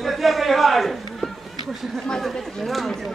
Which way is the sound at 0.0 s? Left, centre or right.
Centre.